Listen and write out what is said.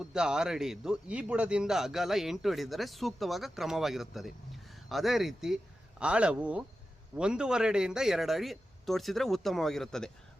ಉದ್ದ 6 ಅಡಿ ಇದ್ದು ಈ ಬುಡದಿಂದ ಅಗಲ 8 ಅಡಿ ಇದ್ದರೆ ಸೂಕ್ತವಾದ ಕ್ರಮವಾಗಿರುತ್ತದೆ. ಅದೇ ರೀತಿ ಆಳವು 1.5 ಅಡಿಯಿಂದ 2 ಅಡಿ ತೋಡಿಸಿದರೆ ಉತ್ತಮವಾಗಿರುತ್ತದೆ.